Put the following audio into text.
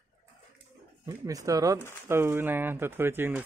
Mr. Rod ទៅណាទៅធ្វើជាងនៅ។